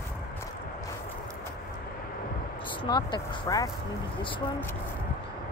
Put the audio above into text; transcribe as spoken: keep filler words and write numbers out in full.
It's not the crack, maybe this one?